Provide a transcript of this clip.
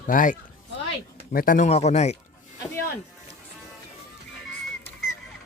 Nay, Hoy! may tanong ako, Nay. Ano yun?